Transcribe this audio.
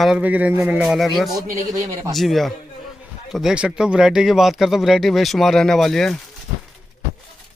18 रुपये की रेंज में मिलने वाला है। बहुत मिलेगी भैया मेरे पास। जी भैया, तो देख सकते हो वैरायटी की बात करते हो, वैरायटी बेशुमार रहने वाली है।